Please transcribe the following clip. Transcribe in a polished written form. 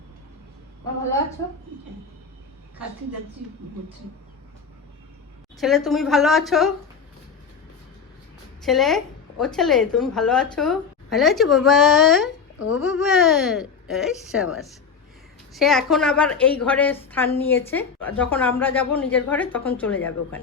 মা ভালো আছো? খাচ্ছি যাচ্ছি ঘুরছি। ছেলে তুমি ভালো আছো? ছেলে, ও ছেলে তুমি ভালো আছো? ভালো আছো বাবা? ও বাবা, এই সাবাস। সে এখন আবার এই ঘরে স্থান নিয়েছে, যখন আমরা যাব নিজের ঘরে তখন চলে যাবে ওখানে।